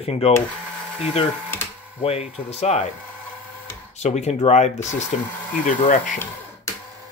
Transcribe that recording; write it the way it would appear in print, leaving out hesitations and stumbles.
Can go either way to the side. So we can drive the system either direction.